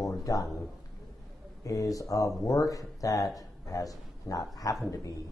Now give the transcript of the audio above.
Done is of work that has not happened to be.